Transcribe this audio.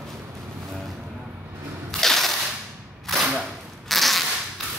Enggak.